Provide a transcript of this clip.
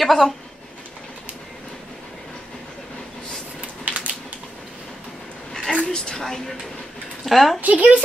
¿Qué pasó? I'm just tired. ¿Ah? She gave me.